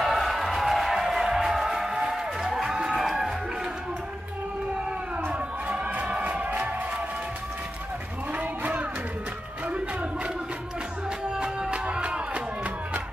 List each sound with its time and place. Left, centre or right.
0.0 s music: centre
5.9 s music: right
8.3 s a sound: right
11.3 s music: centre